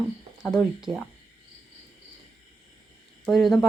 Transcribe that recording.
അതൊഴിക്കുക. അപ്പോൾ ഒരുവിധം.